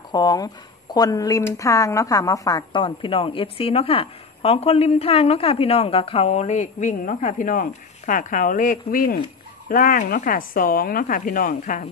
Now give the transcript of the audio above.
ของคนริมทางเนาะค่ะ มาฝากต้อนพี่น้องเอฟซีเนาะค่ะ ของคนริมทางเนาะค่ะพี่น้อง ก็เข้าเลขวิ่งเนาะค่ะพี่น้องค่ะ เข้าเลขวิ่งล่างเนาะค่ะ 2 เนาะค่ะพี่น้องค่ะ